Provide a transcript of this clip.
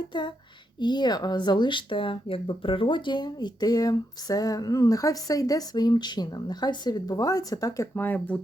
І залиште якби природі йти все, ну, нехай все йде своїм чином, нехай все відбувається так, як має бути.